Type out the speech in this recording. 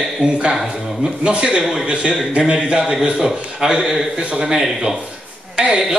Un caso, non siete voi che demeritate questo, avete questo demerito, è la